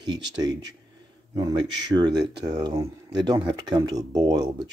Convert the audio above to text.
Heat stage. You want to make sure that they don't have to come to a boil, but